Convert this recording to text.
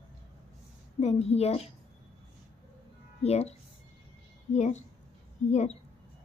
Then here, here, here, here.